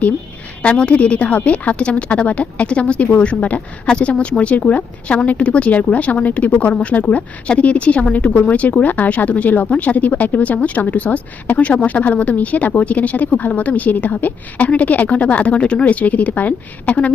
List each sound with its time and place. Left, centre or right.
0.6 s speech: left